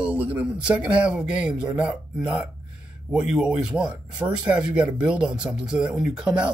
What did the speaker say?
Look at them. Second half of games are not what you always want. First half, you got to build on something so that when you come out